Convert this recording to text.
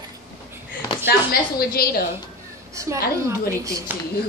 Stop messing with Jada. I didn't do anything to you.